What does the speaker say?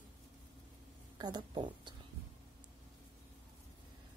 Cada ponto.